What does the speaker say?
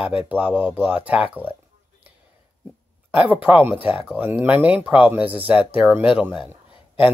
It, blah, blah, blah, Tacklit. I have a problem with Tackle, and my main problem is that there are middlemen, and